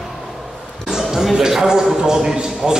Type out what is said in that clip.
I mean, like I work with all these.